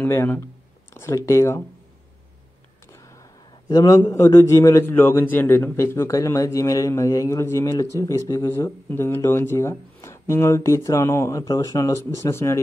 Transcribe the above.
ആണ്, സെലക്ട് ചെയ്യുക. ഇത് നമ്മൾ ഒരു ജിമെയിൽ വെച്ച് ലോഗിൻ ചെയ്യേണ്ടി വരും. ഫേസ്ബുക്കായാലും മതി, ജിമെയിലായാലും മതി. ഏതെങ്കിലും ജിമെയിൽ വെച്ച് ഫേസ്ബുക്ക് വെച്ച് എന്തെങ്കിലും ലോഗിൻ ചെയ്യുക. നിങ്ങൾ ടീച്ചറാണോ പ്രൊഫഷണലോ ബിസിനസ്സിനായി.